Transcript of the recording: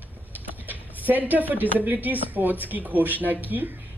Centre for disability sports की घोषणा की।